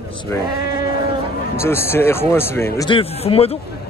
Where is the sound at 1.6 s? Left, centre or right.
Centre.